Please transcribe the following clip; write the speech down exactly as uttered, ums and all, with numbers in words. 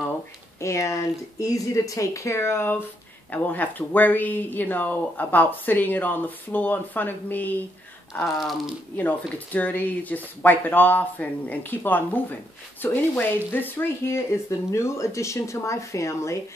And easy to take care of. I won't have to worry, you know, about sitting it on the floor in front of me. Um, you know, if it gets dirty, just wipe it off and, and keep on moving. So anyway, this right here is the new addition to my family.